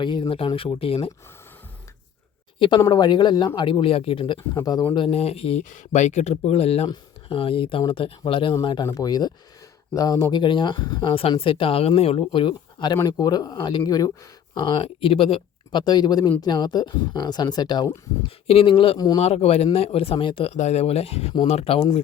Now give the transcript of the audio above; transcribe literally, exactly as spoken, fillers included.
ഇരുന്നിട്ടാണ് shoot ചെയ്യുന്നത്. ഇപ്പം നമ്മുടെ വഴികളെല്ലാം അടിപൊളിയാക്കിയിട്ടുണ്ട്. അപ്പോൾ അതുകൊണ്ട് തന്നെ ഈ ബൈക്ക് ട്രിപ്പുകളെല്ലാം ഈ തവണത്തെ വളരെ നന്നായിട്ടാണ് പോയത്. നോക്കിക്കഴിഞ്ഞാൽ സൺസെറ്റ് ആകുന്നേ ഉള്ളൂ. ഒരു അരമണിക്കൂർ അല്ലെങ്കിൽ ഒരു ഇരുപത് പത്ത് ഇരുപത് മിനിറ്റിനകത്ത് സൺസെറ്റ് ആവും. ഇനി നിങ്ങൾ മൂന്നാറൊക്കെ വരുന്ന ഒരു സമയത്ത്, അതായത് ഇതേപോലെ മൂന്നാർ ടൗൺ.